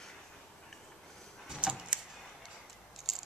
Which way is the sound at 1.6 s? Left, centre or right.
Right.